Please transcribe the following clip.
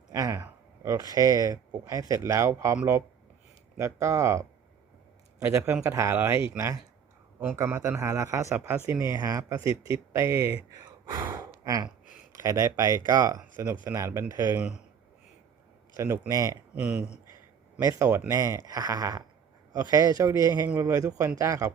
โอเค ปลุกให้เสร็จแล้วพร้อมรบ แล้วก็ เราจะเพิ่มคาถาเราให้อีกนะ องค์กรมตัณหาราคะสัพพสิเนหาประสิทธิเต ใครได้ไปก็สนุกสนานบันเทิง สนุกแน่ ไม่โสดแน่ ฮ่าฮ่าโอเค โชคดีเฮงๆรวยๆทุกคนจ้าขอบ